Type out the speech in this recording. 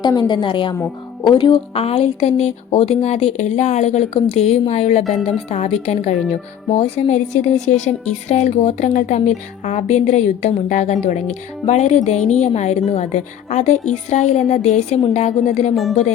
എന്തെന്നറിയാമോ? ഒരു ആളിൽ തന്നെ ഒതുങ്ങാതെ എല്ലാ ആളുകൾക്കും ദൈവവുമായുള്ള ബന്ധം സ്ഥാപിക്കാൻ കഴിഞ്ഞു. മോശ മരിച്ചതിന് ശേഷം ഇസ്രായേൽ ഗോത്രങ്ങൾ തമ്മിൽ ആഭ്യന്തര യുദ്ധമുണ്ടാകാൻ തുടങ്ങി. വളരെ ദയനീയമായിരുന്നു അത്. അത് ഇസ്രായേൽ എന്ന ദേശമുണ്ടാകുന്നതിന് മുമ്പ്.